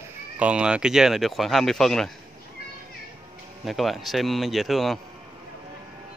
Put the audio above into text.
Còn cái dê này được khoảng 20 phân rồi. Này các bạn xem dễ thương không?